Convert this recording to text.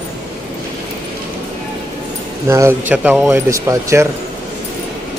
Nag-chat ako kay dispatcher.